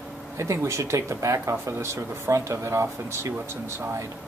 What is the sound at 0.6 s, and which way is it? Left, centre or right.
Speech, right.